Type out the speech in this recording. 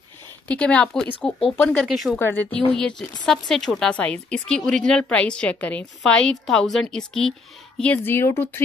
ठीक है, मैं आपको इसको ओपन करके शो कर देती हूँ। ये सबसे छोटा साइज, इसकी original price check करें 5000 इसकी। ये 0 to 3।